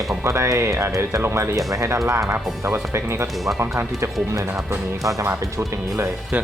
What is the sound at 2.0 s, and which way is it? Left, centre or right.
Speech, right.